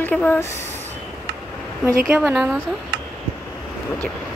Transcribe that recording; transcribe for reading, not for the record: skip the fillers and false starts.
के पास मुझे क्या बनाना था? मुझे।